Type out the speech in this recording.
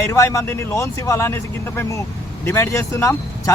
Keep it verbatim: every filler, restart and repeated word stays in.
ఇరవై మందిని లోన్స్ ఇవ్వాలనేసి కింద మేము డిమాండ్ చేస్తున్నాం.